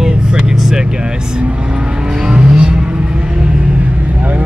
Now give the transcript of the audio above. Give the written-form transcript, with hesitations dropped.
Freaking sick, guys.